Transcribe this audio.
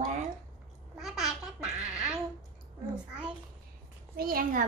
Bye bye các bạn. Mình phải Cái gì ăn rồi.